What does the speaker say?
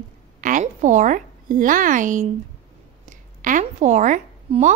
L for lion. M for monkey.